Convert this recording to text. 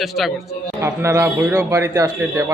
চেষ্টা করছি। আপনারা ভৈরব বাড়িতে আসলে।